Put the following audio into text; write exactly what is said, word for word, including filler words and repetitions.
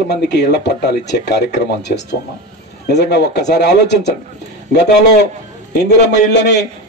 మందికి ఇళ్ల పట్టాలు ఇచ్చే కార్యక్రమం చేస్తున్నాం. నిజంగా ఒక్కసారి ఆలోచించండి, గతంలో ఇందిరమ్మ ఇళ్ళని